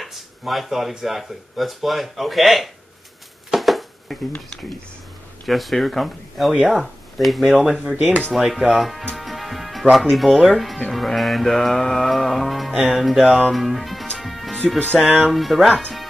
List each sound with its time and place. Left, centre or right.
0.0 s speech: centre
3.4 s a sound: centre
5.4 s speech: centre
7.6 s speech: centre
7.9 s speech: right
8.4 s speech: centre
9.1 s tick-tock: centre
9.9 s speech: centre
14.1 s music: centre
15.3 s speech: centre